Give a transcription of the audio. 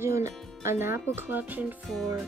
Doing an apple collection for